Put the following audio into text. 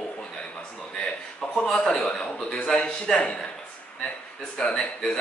法になりますので、この辺りはね、本当デザイン次第になりますね。ですからね、デザ